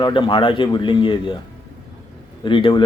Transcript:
मला वाटतं म्हाडाचे बिल्डिंग आहेत या. रिडेव्हलप.